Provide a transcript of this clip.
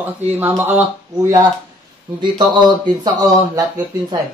Kasi mama ko, kuya, yung tito ko, pinsa ko, lahat ng pinsan.